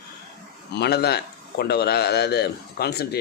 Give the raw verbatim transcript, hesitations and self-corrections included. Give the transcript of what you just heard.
மனதை கொண்டவராக, அதாவது கான்சன்ட்ரேஷன்.